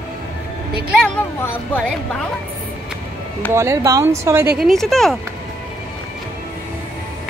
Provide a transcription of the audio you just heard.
দেখলে আমার বলের বাউন্স, বলের বাউন্স সবাই দেখে নিয়েছে তো।